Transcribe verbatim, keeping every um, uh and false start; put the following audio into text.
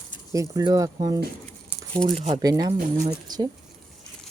এগুলো এখন ফুল হবে না মনে হচ্ছে।